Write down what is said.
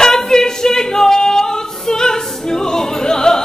A Virgem Nossa Senhora.